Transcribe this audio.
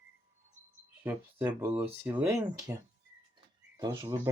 Щоб все було ціленьке. Тож вибачайте.